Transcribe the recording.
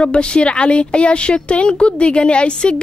Bashiir Cali ayaa sheegtay in guddigani ay si.